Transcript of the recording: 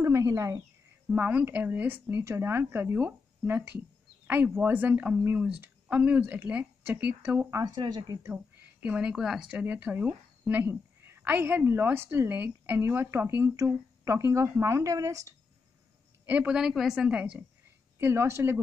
મહિલાએ માઉન્ટ એવરેસ્ટની ચઢાણ કર્યું નથી. I wasn't amused. Amuse એટલે ચકિત થવું, આશ્ચર્યચકિત થવું, કે મને કોઈ આશ્ચર્ય થયું નહીં. I had lost leg and you are talking of Mount Everest. એને પોતાને ક્વેશ્ચન થાય છે કે લોસ્ટ એટલે.